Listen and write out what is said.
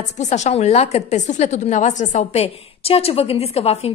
Ați pus așa un lacăt pe sufletul dumneavoastră sau pe ceea ce vă gândiți că va fi.